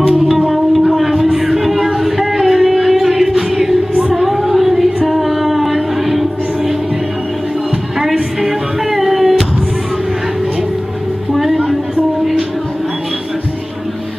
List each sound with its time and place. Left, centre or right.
0.5 s a sound: centre
5.0 s female singing: centre
8.4 s music: centre